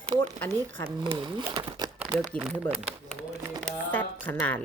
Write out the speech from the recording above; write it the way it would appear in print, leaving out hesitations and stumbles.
โคตร อันนี้ขันหนุน เดี๋ยวกิ๋นหื้อเบิ่ง แซ่บขนาด